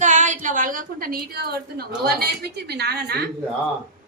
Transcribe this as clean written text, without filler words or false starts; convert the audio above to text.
ఇట్లా వలగకుండా నీట్ గా కొడుతున్నావు. ఎవరు నేర్పించి? మీ నాన్ననా? ఆ.